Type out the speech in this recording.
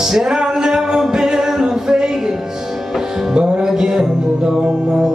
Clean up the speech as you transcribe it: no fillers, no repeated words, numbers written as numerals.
Said I'd never been to Vegas, but I gambled all my